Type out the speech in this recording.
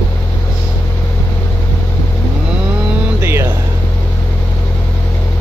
Dear.